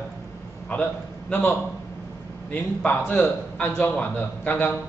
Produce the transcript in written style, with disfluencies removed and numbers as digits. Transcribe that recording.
好的，那么您把这个安装完了，刚刚。